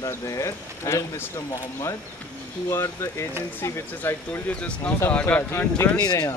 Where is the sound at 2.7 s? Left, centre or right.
Left.